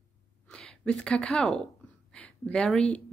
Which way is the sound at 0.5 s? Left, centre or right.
Centre.